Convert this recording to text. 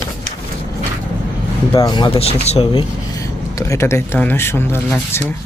বাংলাদেশের ছবি। তো এটা দেখতে অনেক সুন্দর লাগছে।